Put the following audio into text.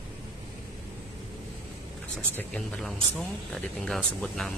Proses check-in berlangsung, tadi tinggal sebut nama.